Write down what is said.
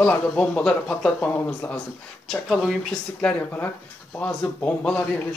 Buralarda bombaları patlatmamamız lazım. Çakal oyun pislikler yaparak bazı bombalar yerleştiriyor.